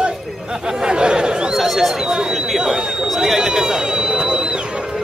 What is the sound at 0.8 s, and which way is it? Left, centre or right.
Chatter, right.